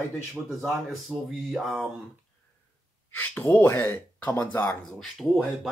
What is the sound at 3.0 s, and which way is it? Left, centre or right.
Speech, left.